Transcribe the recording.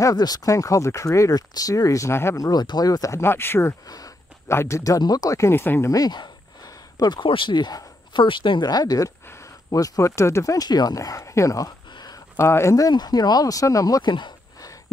Have this thing called the Creator Series, and I haven't really played with it. I'm not sure. It doesn't look like anything to me. But of course, the first thing that I did was put DaVinci on there, you know. And then, you know, all of a sudden I'm looking,